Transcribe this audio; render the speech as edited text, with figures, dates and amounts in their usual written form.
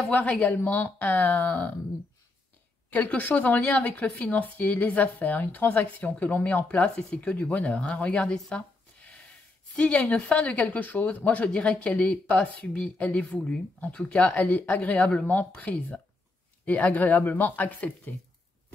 Avoir également quelque chose en lien avec le financier, les affaires, une transaction que l'on met en place et c'est que du bonheur. Hein. Regardez ça. S'il y a une fin de quelque chose, moi je dirais qu'elle n'est pas subie, elle est voulue. En tout cas, elle est agréablement prise et agréablement acceptée.